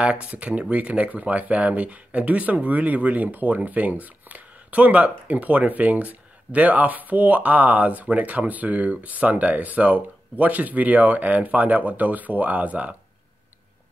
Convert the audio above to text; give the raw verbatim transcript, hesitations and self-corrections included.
To reconnect with my family and do some really, really important things. Talking about important things, there are four R's when it comes to Sunday. So watch this video and find out what those four R's are.